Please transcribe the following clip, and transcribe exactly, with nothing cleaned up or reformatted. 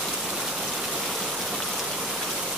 (no speech)